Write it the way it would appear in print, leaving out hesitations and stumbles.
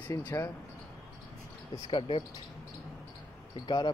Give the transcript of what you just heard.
Inch है, इसका depth 11।